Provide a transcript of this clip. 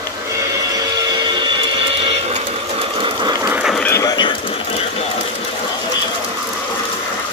Dispatcher.